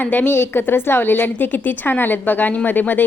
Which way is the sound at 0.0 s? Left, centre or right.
Left.